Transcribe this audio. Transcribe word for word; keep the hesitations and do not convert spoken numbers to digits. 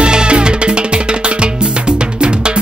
(no speech)